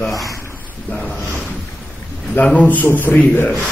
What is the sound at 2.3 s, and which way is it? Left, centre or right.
Speech, left.